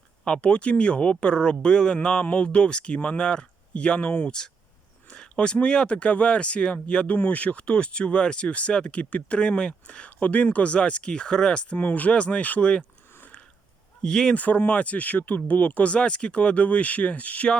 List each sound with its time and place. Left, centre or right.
0.3 s speech: centre
14.0 s speech: centre
14.3 s speech: left